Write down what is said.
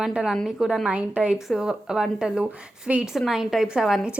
వంటలు అన్నీ కూడా 9 టైప్స్ వంటలు, స్వీట్స్ 9 టైప్స్ అవన్నీ.